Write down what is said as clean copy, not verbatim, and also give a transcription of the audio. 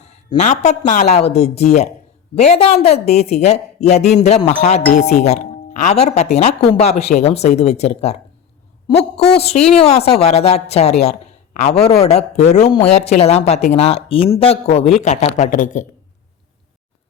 44வது ஜியர் வேதாந்த தேசிக யதீந்திர மகாதேசிகர் அவர் பார்த்தீங்கன்னா கும்பாபிஷேகம் செய்து வச்சிருக்கார். முக்கு ஸ்ரீனிவாச வரதாச்சாரியார் அவரோட பெரும் முயற்சியில தான் பார்த்தீங்கன்னா இந்த கோவில் கட்டப்பட்டிருக்கு.